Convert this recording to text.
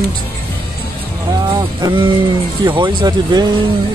Ja, die Häuser, die Villen.